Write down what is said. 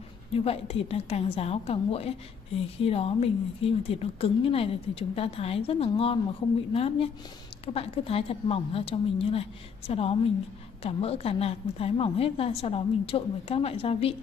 Như vậy thịt nó càng ráo càng nguội ấy, thì khi đó khi mà thịt nó cứng như này thì chúng ta thái rất là ngon mà không bị nát nhé. Các bạn cứ thái thật mỏng ra cho mình như này. Sau đó mình cả mỡ cả nạc mình thái mỏng hết ra, sau đó mình trộn với các loại gia vị.